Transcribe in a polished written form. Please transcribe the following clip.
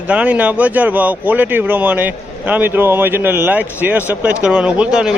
ધાણીના બજાર ભાવ ક્વોલિટી પ્રમાણે. આ મિત્રો, અમારી channel like, share, subscribe કરવાનું ભૂલતા નહીં.